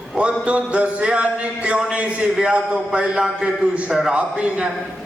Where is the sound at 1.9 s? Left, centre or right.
Right.